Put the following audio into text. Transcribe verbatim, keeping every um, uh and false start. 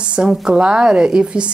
Clara, eficiente.